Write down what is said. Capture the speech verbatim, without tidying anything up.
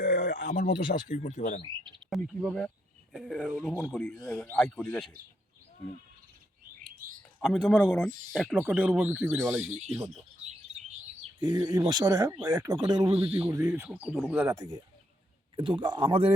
আমার মতো চাষ কেউ করতে পারে না। আমি কীভাবে রোপণ করি, আয় করি দেশে। আমি তো মনে করুন এক লক্ষ টাকার উপর বিক্রি করে ফেলাইছি এই পর্যন্ত। এই এই বছরে এক লক্ষ টাকার উপর বিক্রি করছি কত জায়গা থেকে। কিন্তু আমাদের।